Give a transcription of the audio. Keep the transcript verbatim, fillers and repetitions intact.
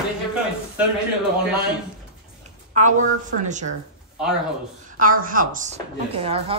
They have You can search it online. Our furniture. Our house. Our house. Yes. Okay, our house.